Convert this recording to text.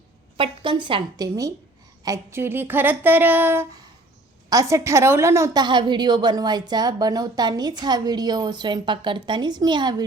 पटकन सांगते मी. ॲक्च्युली खरं तर असं ठरवलं नव्हतं हा व्हिडिओ बनवायचा. बनवतानीच हा व्हिडिओ, स्वयंपाक करतानीच मी हा व्हिडिओ.